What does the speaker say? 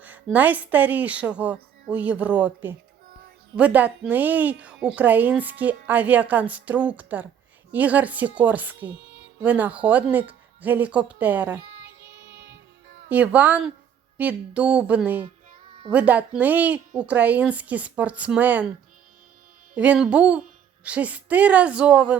Найстарішого у Європі. Видатний український авіаконструктор Ігор Сікорський, винаходник гелікоптера. Іван Піддубний, видатний український спортсмен. Він був шестиразовим.